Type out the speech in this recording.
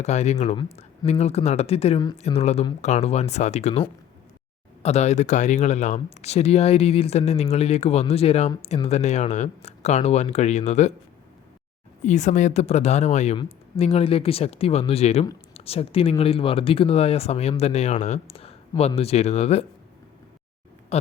കാര്യങ്ങളും നിങ്ങൾക്ക് നടത്തിത്തരും എന്നുള്ളതും കാണുവാൻ സാധിക്കുന്നു. അതായത് കാര്യങ്ങളെല്ലാം ശരിയായ രീതിയിൽ തന്നെ നിങ്ങളിലേക്ക് വന്നു ചേരാം എന്ന് തന്നെയാണ് കാണുവാൻ കഴിയുന്നത്. ഈ സമയത്ത് പ്രധാനമായും നിങ്ങളിലേക്ക് ശക്തി വന്നു ചേരും. ശക്തി നിങ്ങളിൽ വർദ്ധിക്കുന്നതായ സമയം തന്നെയാണ് വന്നു ചേരുന്നത്.